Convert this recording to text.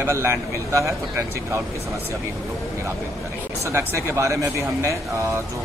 Land मिलता है तो ट्रेंचिंग ग्राउंड की समस्या भी हम लोग निराकृत करेंगे। इस नक्शे के बारे में भी हमने जो